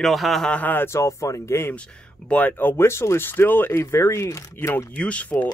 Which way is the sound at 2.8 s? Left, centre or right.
Left.